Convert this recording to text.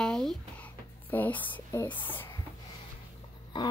This is.